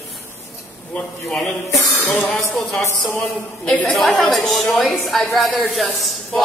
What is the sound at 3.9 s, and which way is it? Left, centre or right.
A woman's voice, centre.